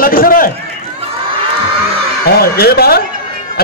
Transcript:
লাগিছে নাই? হয়, এইবাৰ।